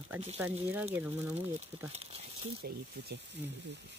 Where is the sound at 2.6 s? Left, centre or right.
Right.